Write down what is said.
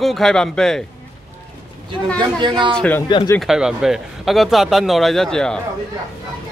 久开万八？一两点钟啊。一两点钟开万八，啊，阁早等落来遮食。